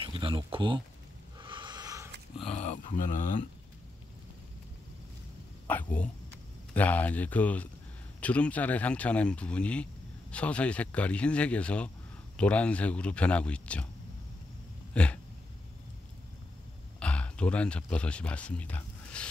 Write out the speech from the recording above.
여기다 놓고 보면은, 아이고, 자, 이제 그 주름살에 상처난 부분이 서서히 색깔이 흰색에서 노란색으로 변하고 있죠. 네. 아, 노란 젖버섯이 맞습니다.